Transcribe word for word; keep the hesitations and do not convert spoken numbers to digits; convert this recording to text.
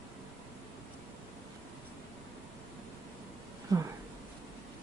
어.